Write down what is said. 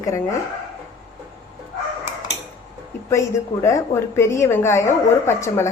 இப்போ இது கூட ஒரு பெரிய வெங்காயம், ஒரு பச்சை மிளகாய்.